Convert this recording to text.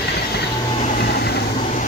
(no speech)